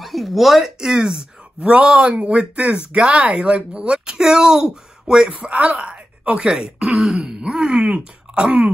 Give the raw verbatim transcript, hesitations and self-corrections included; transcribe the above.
What is wrong with this guy? Like, what kill? Wait, I don't, okay. Um.